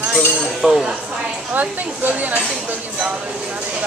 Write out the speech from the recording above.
Billion bowl. Well, I think billion. I think billion dollars. That's what.